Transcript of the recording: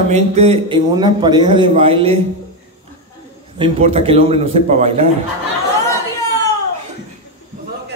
En una pareja de baile, no importa que el hombre no sepa bailar.